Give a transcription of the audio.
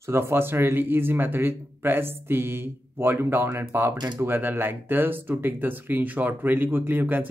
So the first and really easy method is press the volume down and power button together like this to take the screenshot really quickly. You can